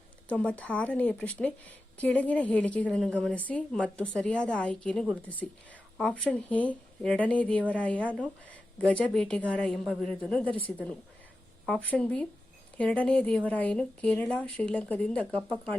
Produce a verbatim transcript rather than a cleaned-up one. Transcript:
ತೊಂಬತ್ತಾರನೆಯ ಪ್ರಶ್ನೆ, ಕೆಳಗಿನ ಹೇಳಿಕೆಗಳನ್ನು ಗಮನಿಸಿ ಮತ್ತು ಸರಿಯಾದ ಆಯ್ಕೆಯನ್ನು ಗುರುತಿಸಿ. ಆಪ್ಷನ್ ಎ, ಎರಡನೇ ದೇವರಾಯನು ಗಜ ಬೇಟೆಗಾರ ಎಂಬ ಬಿರುದನ್ನು ಧರಿಸಿದನು. ಆಪ್ಷನ್ ಬಿ, ಎರಡನೇ ದೇವರಾಯನು ಕೇರಳ, ಶ್ರೀಲಂಕಾದಿಂದ ಕಪ್ಪ.